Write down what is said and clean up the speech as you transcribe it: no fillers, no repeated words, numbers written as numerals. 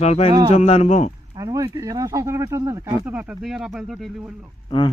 సంవత్సరాల పై నుంచి ఉంది అనుభవం. అనుభవం 20 సంవత్సరాలు పెట్టి ఉందండి. కాకపోతే మా పెద్ద గారు అబ్బాయిలతో వెళ్ళి వాళ్ళు.